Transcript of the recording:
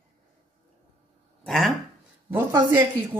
Tá? Vou fazer aqui com